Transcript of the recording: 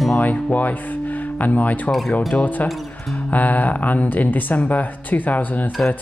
My wife and my 12-year-old daughter, and in December 2013.